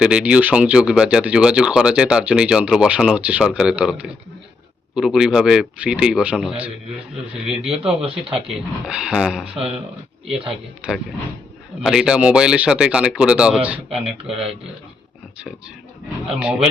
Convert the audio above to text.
Radio সংযোগ বা যাতে যোগাযোগ করা যায় তার জন্য এই যন্ত্র বসানো হচ্ছে সরকারের তরফ থেকে, পুরোপুরিভাবে ফ্রিতেই বসানো হচ্ছে। রেডিও তো অবশ্যই থাকে। হ্যাঁ হ্যাঁ ইয়ে থাকে। থাকে। আর এটা মোবাইলের সাথে কানেক্ট করে দেওয়া হচ্ছে। কানেক্ট করা। আচ্ছা আচ্ছা। আর মোবাইল।